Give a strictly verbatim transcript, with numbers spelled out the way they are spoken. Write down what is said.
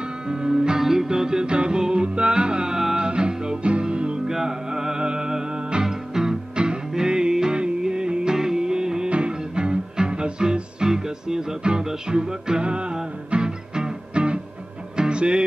Então tenta voltar pra algum lugar. Ei, ei, ei, ei, ei. Às vezes fica cinza quando a chuva cai. Sem